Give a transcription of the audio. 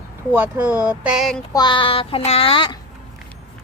ถั่วเธอแตงกวาคะน้า